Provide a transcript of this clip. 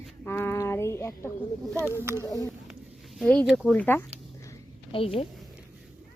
আর এই একটা কোথায়, এই যে কুলটা, এই যে।